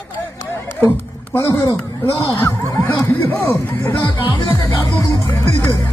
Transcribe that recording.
ഓ, മനോഹരം. എടാ, അയ്യോ, എടാ, കാവിലൊക്കെ കാണുന്നു.